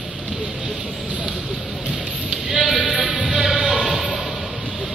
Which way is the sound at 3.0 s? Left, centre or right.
Right.